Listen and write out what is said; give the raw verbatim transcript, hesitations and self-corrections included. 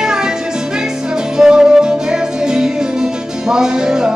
I just make some more romance with you, my love?